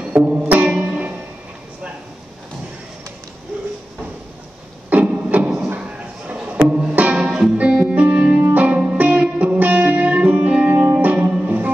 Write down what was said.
Slap.